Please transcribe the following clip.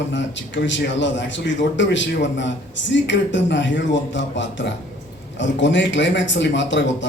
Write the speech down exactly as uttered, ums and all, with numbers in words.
ಚಿಕ್ಕ ವಿಷಯ ಅಲ್ಲ ಅದು, ಆ್ಯಕ್ಚುಲಿ ದೊಡ್ಡ ವಿಷಯವನ್ನ, ಸೀಕ್ರೆಟನ್ನು ಹೇಳುವಂಥ ಪಾತ್ರ. ಅದು ಕೊನೆ ಕ್ಲೈಮ್ಯಾಕ್ಸಲ್ಲಿ ಮಾತ್ರ ಗೊತ್ತಾಗುತ್ತೆ.